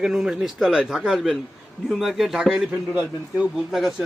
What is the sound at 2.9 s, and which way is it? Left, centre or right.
Speech, centre.